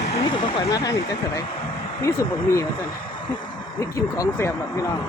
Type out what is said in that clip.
นี่สุดข่อยมาทางนี้จังเท่าไร มีสุบบักมีว่าซั่น ได้กินของแซ่บแบบพี่น้อง